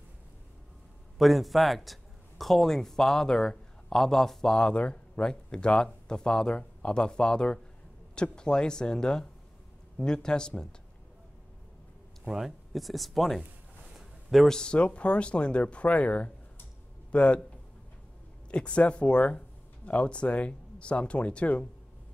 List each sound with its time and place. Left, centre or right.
1.1 s a man's voice: centre
12.3 s speech: centre
13.9 s a sound: centre
14.5 s speech: centre
18.5 s speech: centre